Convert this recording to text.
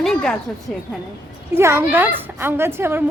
অনেক গাছ আছে এখানে। এই যে আম গাছ, আম গাছে আমার।